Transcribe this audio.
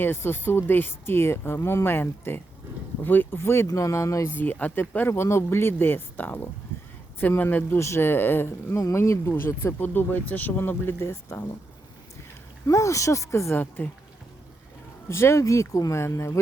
Сосудисті моменти. Видно на нозі, а тепер воно бліде стало. Це мене дуже, ну, мені дуже це подобається, що воно бліде стало. Ну, що сказати? Вже вік у мене.